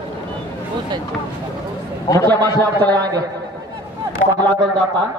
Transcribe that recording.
मुखिया मंच से आप चले आएंगे। पहला गोलदाता।